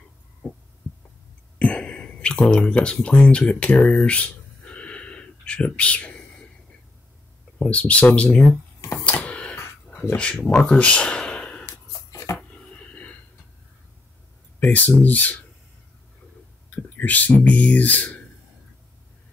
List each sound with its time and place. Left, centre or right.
0.4 s heart sounds: centre
1.6 s a sound: centre
7.7 s speech: centre
9.2 s a sound: centre
9.8 s speech: centre
12.1 s dishes: left
12.4 s a sound: centre
14.6 s speech: left
16.7 s speech: left